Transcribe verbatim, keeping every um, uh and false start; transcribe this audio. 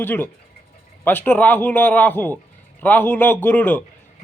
కుజుడు. ఫస్ట్ రాహులో రాహువు, రాహులో గురుడు.